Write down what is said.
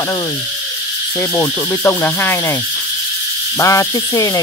Bạn ơi, xe bồn trộn bê tông là hai này, ba chiếc xe này.